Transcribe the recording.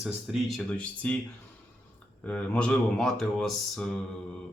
Сестрі чи дочці. Можливо, мати у вас.